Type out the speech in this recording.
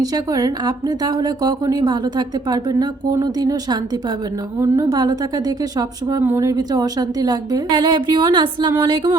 হিংসা করেন, আপনি তাহলে কখনোই ভালো থাকতে পারবেন না, কোনোদিনও শান্তি পাবেন না। অন্য ভালো থাকা দেখে সবসময় মনের ভিতরে অশান্তি লাগবে। হ্যালো এভরিওয়ান, আসসালামু আলাইকুম।